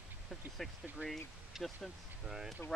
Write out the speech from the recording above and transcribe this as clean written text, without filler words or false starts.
56-degree distance. Right.